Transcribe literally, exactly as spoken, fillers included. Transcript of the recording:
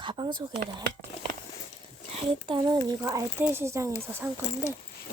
가방 소개를 할게요. 자, 일단은 이거 알뜰시장에서 산 건데.